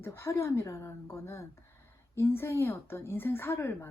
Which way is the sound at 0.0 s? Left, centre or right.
Left.